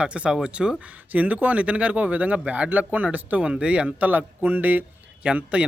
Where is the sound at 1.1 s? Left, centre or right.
Right.